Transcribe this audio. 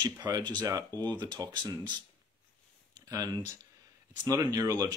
She purges out all of the toxins, and it's not a neurological.